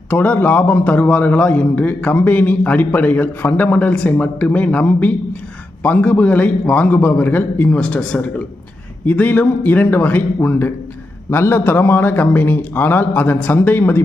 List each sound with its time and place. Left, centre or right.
0.1 s a man's voice: left